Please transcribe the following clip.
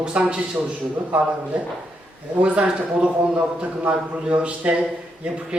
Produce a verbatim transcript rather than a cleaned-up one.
doksan kişi çalışıyordu. Hala öyle. E, o yüzden işte Vodafone'da bu takımlar kuruluyor. İşte Yapı.